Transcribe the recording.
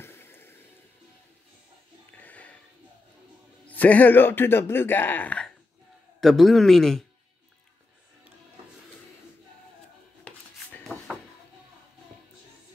Say hello to the blue guy. The blue meanie.